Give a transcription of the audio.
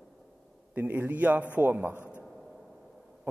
Den Elia vormacht.